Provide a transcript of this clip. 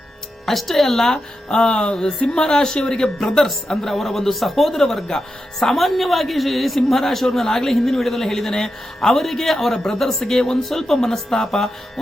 ಅಷ್ಟೇ ಅಲ್ಲ, ಸಿಂಹರಾಶಿಯವರಿಗೆ ಬ್ರದರ್ಸ್ ಅಂದ್ರೆ ಅವರ ಒಂದು ಸಹೋದರ ವರ್ಗ. ಸಾಮಾನ್ಯವಾಗಿ ಸಿಂಹರಾಶಿಯವರು ನಾನು ಆಗಲೇ ಹಿಂದಿನ ವಿಡಿಯೋದಲ್ಲಿ ಹೇಳಿದ್ದೇನೆ, ಅವರಿಗೆ ಅವರ ಬ್ರದರ್ಸ್ಗೆ ಒಂದು ಸ್ವಲ್ಪ ಮನಸ್ತಾಪ.